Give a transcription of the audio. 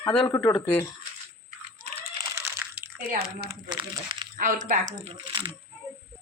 അതുകൾക്ക് ഇട്ട് കൊടുക്ക്. ശരി, അവന്മാർക്ക് കൊടുക്കട്ടെ. അവർക്ക് ബാക്ക് കൊടുക്കും.